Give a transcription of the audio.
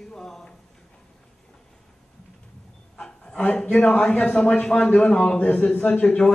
You know, I have so much fun doing all of this. It's such a joy.